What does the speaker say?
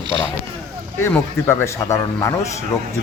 করা হোক। এই মুক্তি পাবে সাধারণ মানুষ, রোগ।